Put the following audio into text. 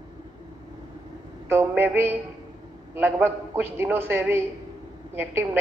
तो मैं भी लगभग कुछ दिनों से भी एक्टिव।